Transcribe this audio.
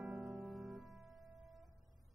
(no speech)